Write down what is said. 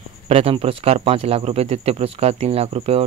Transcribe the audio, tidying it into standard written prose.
प्रथम पुरस्कार 5 लाख रुपए, द्वितीय पुरस्कार 3 लाख रुपए और।